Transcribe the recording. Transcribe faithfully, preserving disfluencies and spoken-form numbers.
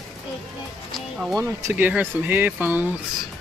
I wanted to get her some headphones.